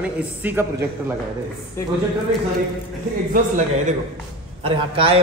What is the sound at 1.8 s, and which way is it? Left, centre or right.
Speech, centre.